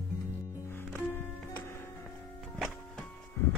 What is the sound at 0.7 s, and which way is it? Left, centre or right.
Music, left.